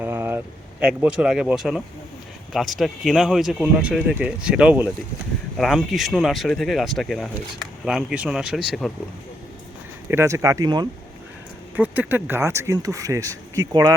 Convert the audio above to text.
আর 1 বছর আগে বসানো। গাছটা কেনা হয়েছে কোন নার্সারি থেকে সেটাও বলে দিই, রামকৃষ্ণ নার্সারি থেকে গাছটা কেনা হয়েছে, রামকৃষ্ণ নার্সারি, শেখরপুর। এটা আছে কাটিমন। প্রত্যেকটা গাছ কিন্তু ফ্রেশ, কি কড়া।